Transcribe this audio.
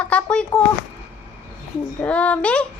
Kapoy ko. Grabe.